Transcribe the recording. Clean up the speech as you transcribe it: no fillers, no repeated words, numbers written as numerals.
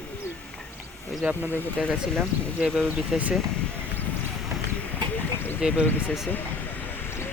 এই যে আপনাদেরকে দেখাচ্ছিলাম, এই যে এভাবে বিছাইছে, এই যে এভাবে বিছাইছে।